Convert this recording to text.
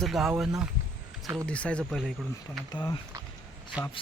गाव आहे ना, सर्व दिसायचं पहिलं इकडून, पण आता साफ.